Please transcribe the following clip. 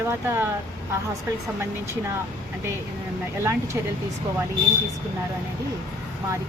తర్వాత ఆ హాస్పిటల్కి సంబంధించిన అంటే ఎలాంటి చర్యలు తీసుకోవాలి, ఏం తీసుకున్నారు అనేది మా.